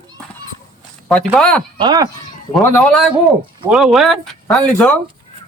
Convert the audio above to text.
પાચીબા. હા. ઘોડો નવો લાયક હું. બોલો હોય. કાલ લીધો.